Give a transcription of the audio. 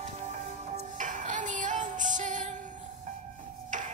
On the ocean.